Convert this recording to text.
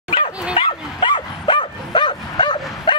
(no speech)